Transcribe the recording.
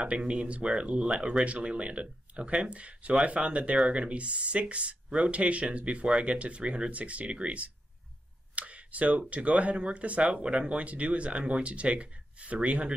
Means where it originally landed. Okay, so I found that there are going to be 6 rotations before I get to 360 degrees. So to go ahead and work this out, what I'm going to do is I'm going to take 300.